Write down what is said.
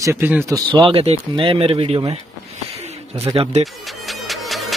तो स्वागत है एक नए मेरे वीडियो में। जैसा कि आप देख।